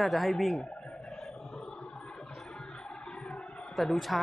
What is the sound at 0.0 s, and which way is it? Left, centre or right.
Speech, centre.